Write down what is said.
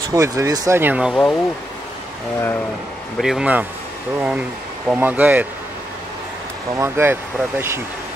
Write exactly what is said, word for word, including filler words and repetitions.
Происходит зависание на валу э, бревна, то он помогает, помогает протащить.